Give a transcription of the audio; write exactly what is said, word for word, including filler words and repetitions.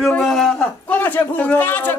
कोना छै भूत? कहाँ छै?